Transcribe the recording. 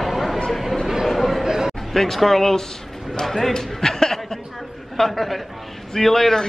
Thanks, Carlos. Thanks. All right. See you later.